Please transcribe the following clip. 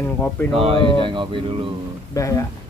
Ngopi dulu. Oh iya, jangan ngopi dulu. Udah ya.